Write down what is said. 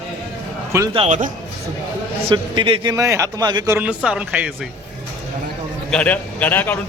फुल दावा. सुट्टी द्यायची नाही, हात मागे करूनच चारून खायचं. घड्या घड्या काढून.